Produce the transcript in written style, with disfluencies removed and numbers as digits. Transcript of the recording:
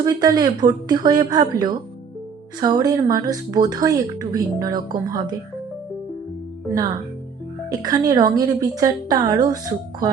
বিশ্ববিদ্যালয়ে ভর্তি হয়ে ভাবল, শহরের মানুষ বোধহয় একটু ভিন্ন রকম হবে। না, এখানে রঙের বিচারটা আরও সূক্ষ্ম।